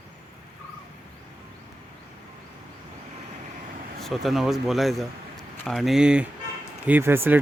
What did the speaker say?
स्वतः नवस बोलायचा आणि ही फॅसिलिटी.